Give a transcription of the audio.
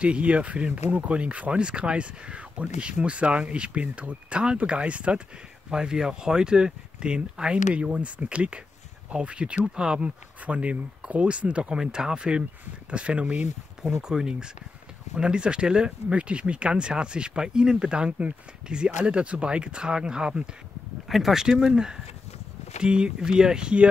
Stehe hier für den Bruno Gröning Freundeskreis und ich muss sagen, ich bin total begeistert, weil wir heute den 1 Millionsten Klick auf YouTube haben von dem großen Dokumentarfilm Das Phänomen Bruno Grönings. Und an dieser Stelle möchte ich mich ganz herzlich bei Ihnen bedanken, die Sie alle dazu beigetragen haben. Ein paar Stimmen, die wir hier